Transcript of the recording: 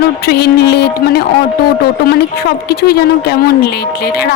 Train late, মানে auto টোটো, মানে সব কিছুই যেন কেমন লেট লেট। আর